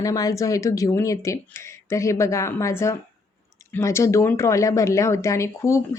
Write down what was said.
माल जो आहे तो घेऊन येते. तर हे बघा, माझ्या दोन ट्रॉल्या भरल्या होत्या आणि खूप.